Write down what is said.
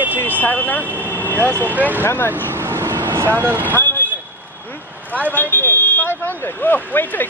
To Sarnath? Yes, okay. How much? Sarnath 500. Hmm? 500. 500? Whoa, way too